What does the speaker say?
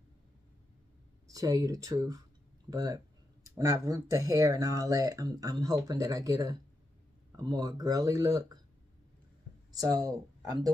To tell you the truth. But when I root the hair and all that, I'm hoping that I get a more girly look. So I'm doing.